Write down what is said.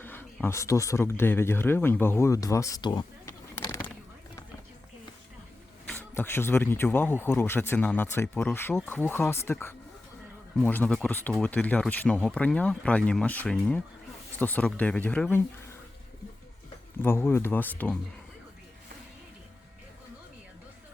149 гривень, вагою 200. Так що зверніть увагу, хороша ціна на цей порошок вухастик. Можна використовувати для ручного прання в пральній машині. 149 гривень, вагою 200.